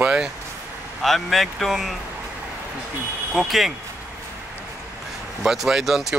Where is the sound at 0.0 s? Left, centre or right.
Centre.